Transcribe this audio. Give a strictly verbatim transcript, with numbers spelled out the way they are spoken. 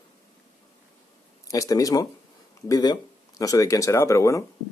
Este mismo vídeo, no sé de quién será, pero bueno.